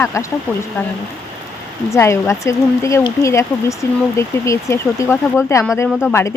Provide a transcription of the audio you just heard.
আকাশটা পরিষ্কার হবে। যাই হোক, আজকে ঘুম থেকে উঠেই দেখো বৃষ্টির মুখ দেখতে পেয়েছি। আর সত্যি কথা বলতে আমাদের মতো বাড়িতে।